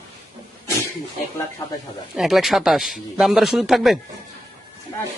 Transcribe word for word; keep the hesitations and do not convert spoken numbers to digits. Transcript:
এক লাখ সাতাশ হাজার। এক লাখ সাতাশ। দাম দরের সুযোগ থাকবে? না।